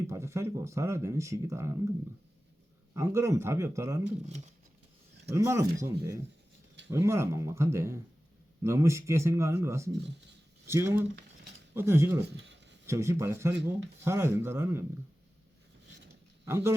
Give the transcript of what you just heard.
바짝 차리고 살아야 되는 시기다라는 겁니다. 안 그러면 답이 없다라는 겁니다. 얼마나 무서운데, 얼마나 막막한데 너무 쉽게 생각하는 것 같습니다. 지금은 어떤 식으로든 정신 바짝 차리고 살아야 된다라는 겁니다. 안 그러면